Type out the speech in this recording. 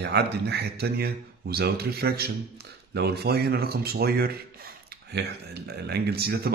هيعدي الناحية التانية without refraction. لو ال phi هنا رقم صغير، ال angle theta تبقى.